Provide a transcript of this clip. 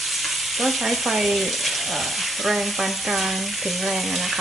ก็ใช้ไฟแรงปานกลางถึงแรงนะคะ